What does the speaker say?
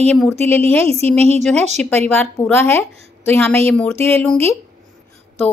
ये मूर्ति ले ली है, इसी में ही जो है शिव परिवार पूरा है, तो यहाँ मैं ये मूर्ति ले लूँगी। तो।